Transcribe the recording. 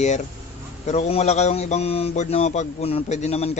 Pero kung wala kayong ibang board na mapagkunan, pwede naman.